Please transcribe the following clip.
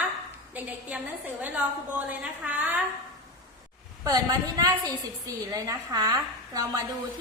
เด็กๆเตรียมหนังสือไว้รอครูโบเลยนะคะ เปิดมาที่หน้า 44 เลยนะคะ เรามาดู